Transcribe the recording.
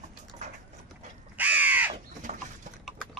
(no speech)